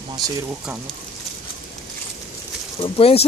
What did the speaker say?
Vamos a seguir buscando. Pueden ser.